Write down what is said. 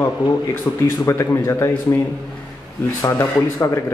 आपको 130 रुपये तक मिल जाता है। इसमें सादा पॉलिश का अगर।